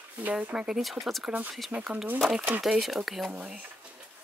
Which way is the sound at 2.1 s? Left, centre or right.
Centre.